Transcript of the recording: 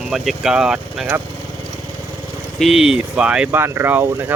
บรรยากาศนะครับ ที่ฝายบ้านเรานะครับ